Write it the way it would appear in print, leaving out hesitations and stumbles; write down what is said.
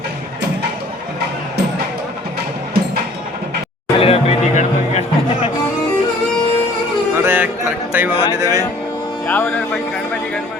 ಪ್ರೀತಿ ಗಣಪತಿ. ನೋಡ್ರಿ, correct time ಬಂದಿದ್ದೇವೆ. ಯಾವ ಗಣಪತಿ ಗಣಪತಿ.